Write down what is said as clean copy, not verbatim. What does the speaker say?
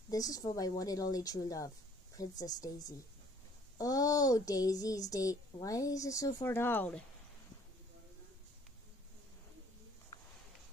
This is for my one and only true love, Princess Daisy. Oh, Daisy's date. Why is it so far down?